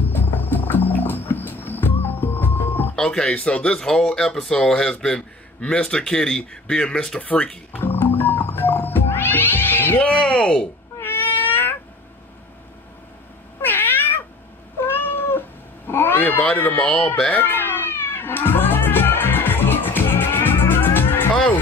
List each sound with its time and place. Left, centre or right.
0.1 s music: left
3.0 s a man's voice: centre
7.8 s music: left
9.9 s a man's voice: left
11.0 s cat: left
13.6 s cat: left
16.5 s speech: left
17.4 s cat: left